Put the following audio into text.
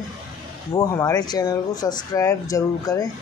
वो हमारे चैनल को सब्सक्राइब ज़रूर करें।